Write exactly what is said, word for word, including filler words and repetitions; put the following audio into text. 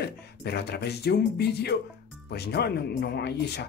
Pero a través de un vídeo, pues no, no, no hay esa.